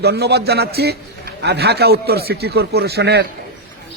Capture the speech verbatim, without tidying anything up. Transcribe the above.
ধন্যবাদ জানাচ্ছি আর ঢাকা উত্তর সিটি কর্পোরেশনের।